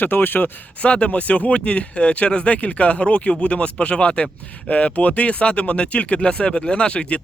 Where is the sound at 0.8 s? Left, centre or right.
Left.